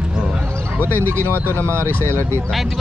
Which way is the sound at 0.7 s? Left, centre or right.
Right.